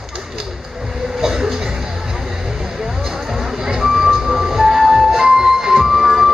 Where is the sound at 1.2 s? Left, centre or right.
Centre.